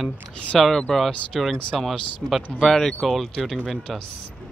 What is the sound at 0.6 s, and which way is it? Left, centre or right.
Speech, centre.